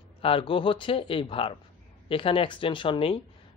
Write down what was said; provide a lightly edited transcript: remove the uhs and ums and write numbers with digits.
আর গো হচ্ছে এই ভার্ব, এখানে এক্সটেনশন নেই।